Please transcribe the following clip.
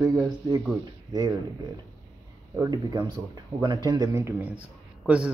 They're good. They're really good. Already become soft. We're gonna turn them into mince because.